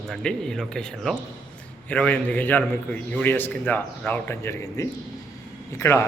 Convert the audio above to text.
ఉందండి. ఈ లొకేషన్లో 28 గజాలు మీకు యూడిఎస్ కింద రావటం జరిగింది. ఇక్కడ.